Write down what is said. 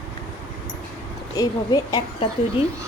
এইভাবে একটা তৈরি।